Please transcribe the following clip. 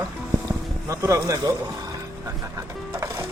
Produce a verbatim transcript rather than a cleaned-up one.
Naturalnego.